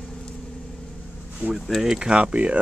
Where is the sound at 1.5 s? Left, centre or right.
Centre.